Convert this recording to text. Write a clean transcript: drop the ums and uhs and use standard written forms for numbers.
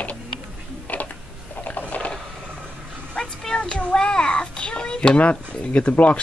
Let's build giraffe. Can we Get them out. Get the blocks.